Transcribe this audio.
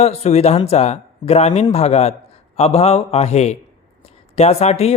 सुविधांचा ग्रामीण भागात अभाव आहे. त्यासाठी.